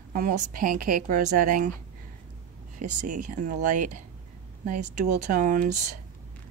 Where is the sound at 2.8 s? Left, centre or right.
Right.